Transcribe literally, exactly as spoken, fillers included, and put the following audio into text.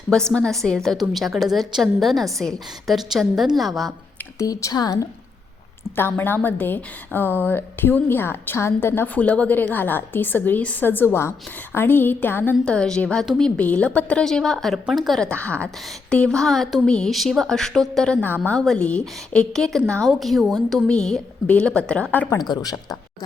भस्म नसेल तर तुमच्याकडं जर चंदन असेल तर चंदन लावा. ती छान तामणामध्ये ठेवून घ्या, छान त्यांना फुलं वगैरे घाला, ती सगळी सजवा. आणि त्यानंतर जेव्हा तुम्ही बेलपत्र जेव्हा अर्पण करत आहात तेव्हा तुम्ही शिव अष्टोत्तर नामावली एक एक नाव घेऊन तुम्ही बेलपत्र अर्पण करू शकता.